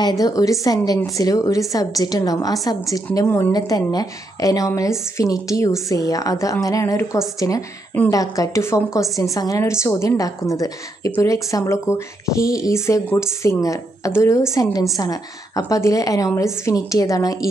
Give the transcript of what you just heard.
അതായത് ഒരു സെൻറ്റൻസിൽ ഒരു സബ്ജക്റ്റ് ഉണ്ടാവും, ആ സബ്ജക്റ്റിന്റെ മുന്നേ തന്നെ എനോമലസ് ഫിനിറ്റി യൂസ് ചെയ്യുക. അത് അങ്ങനെയാണ് ഒരു ക്വസ്റ്റ്യന് ഉണ്ടാക്കുക, to form questions, അങ്ങനെയാണ് ഒരു ചോദ്യം ഉണ്ടാക്കുന്നത്. ഇപ്പോൾ ഒരു എക്സാമ്പിൾ നോക്കൂ, he is a good singer, അതൊരു സെൻറ്റൻസാണ്. അപ്പോൾ അതിൽ അനോമലസ് ഫിനിറ്റി ഏതാണ്?